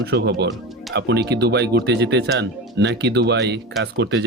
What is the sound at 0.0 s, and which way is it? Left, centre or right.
Speech, right.